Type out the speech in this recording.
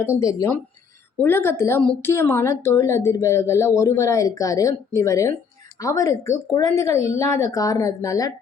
தெரியும். உலகத்தில் முக்கியமான தொழிலதிபர்களில் ஒருவராக இருக்கார் இவர். அவருக்கு குழந்தைகள் இல்லாத காரணத்தினால.